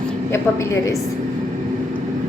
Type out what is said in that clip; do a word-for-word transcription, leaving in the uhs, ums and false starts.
Yapabiliriz.